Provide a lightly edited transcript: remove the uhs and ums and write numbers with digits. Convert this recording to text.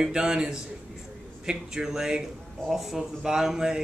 We've done is picked your leg off of the bottom leg.